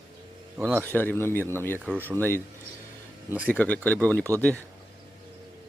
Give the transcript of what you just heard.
Вона вся рівномірна. Я кажу, що в неї наскільки калібровані плоди.